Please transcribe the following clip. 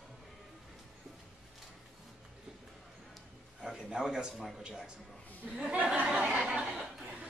Okay, now we got some Michael Jackson going.